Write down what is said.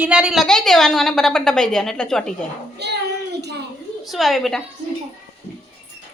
કિનારી લગાવી દેવાનું અને બરાબર દબાઈ દેવાનું એટલે ચોંટી જાય. શું આવે બેટા?